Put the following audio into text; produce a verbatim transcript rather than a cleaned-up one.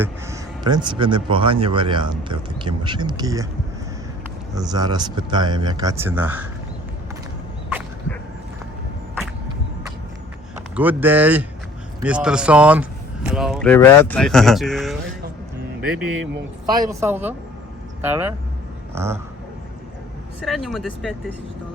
В принципі, непогані варіанти. Отакі машинки є. Зараз питаємо, яка ціна. Good day, Mister Son. Hello. Привіт. Nice to meet you. Mm, maybe five thousand dollar. А, В середньому десь п'ять тисяч доларів.